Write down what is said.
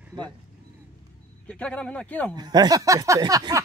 Vale. ¿Qué queremos? No, aquí no.